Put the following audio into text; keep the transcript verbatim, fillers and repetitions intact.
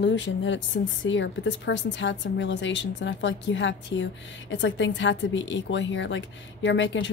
Illusion that it's sincere, but this person's had some realizations, and I feel like you have too. It's like things have to be equal here. Like you're making sure